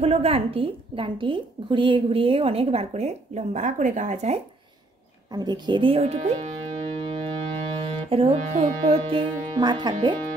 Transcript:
হলো গানটি। গানটি ঘুরিয়ে ঘুরিয়ে অনেকবার করে লম্বা করে গাওয়া যায়। আমি দেখিয়ে দিই ওইটুকুই। রঘুপতি মা থাকবে।